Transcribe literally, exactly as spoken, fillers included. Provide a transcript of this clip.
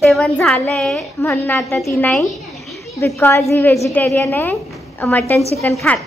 जेवण झालंय म्हणून आता ती नाही, because he vegetarian आहे, मटन चिकन खात.